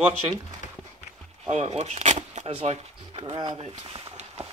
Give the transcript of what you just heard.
Watching. I won't watch as I grab it.